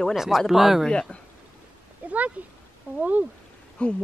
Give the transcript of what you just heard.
Isn't it? Right at the bottom. Blurry. Yeah. It's like, oh.